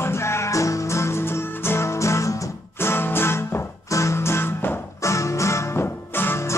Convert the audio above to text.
(no speech)